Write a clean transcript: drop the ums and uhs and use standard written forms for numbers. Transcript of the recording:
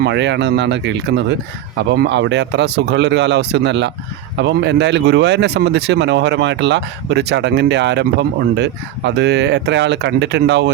മഴയാണ് എന്നാണ് കേൾക്കുന്നത്. അപ്പം അവിടെ അത്ര സുഖമുള്ളൊരു കാലാവസ്ഥയൊന്നുമല്ല. അപ്പം എന്തായാലും ഗുരുവായൂരിനെ സംബന്ധിച്ച് മനോഹരമായിട്ടുള്ള ഒരു ചടങ്ങിന്റെ ആരംഭം ഉണ്ട്. അത് എത്ര ആൾ കണ്ടിട്ടുണ്ടാവും.